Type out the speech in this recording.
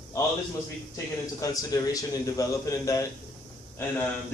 All this must be taken into consideration in developing and